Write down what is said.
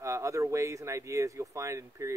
Other ways and ideas you'll find in